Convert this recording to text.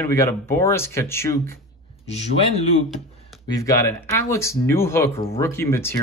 We got a Boris Katchouk, Joen Loop. We've got an Alex Newhook rookie material.